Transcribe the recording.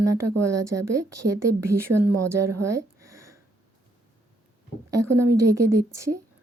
রান্নাটা করা যাবে, খেতে ভীষণ মজার হয়। এখন আমি ঢেকে দিচ্ছি।